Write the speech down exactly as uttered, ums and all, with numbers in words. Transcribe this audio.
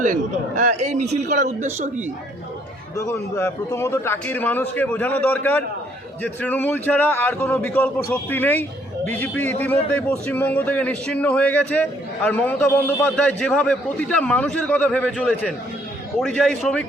আহ, এই মিছিল করার উদ্দেশ্য কি? দেখুন, আহ, প্রথমত টাকির মানুষকে বোঝানো দরকার যে তৃণমূল ছাড়া আর কোনো বিকল্প শক্তি নেই। বিজেপি ইতিমধ্যেই পশ্চিমবঙ্গ থেকে নিশ্চিহ্ন হয়ে গেছে। আর মমতা বন্দ্যোপাধ্যায় যেভাবে প্রতিটা মানুষের কথা ভেবে চলেছেন, পরিযায়ী শ্রমিক।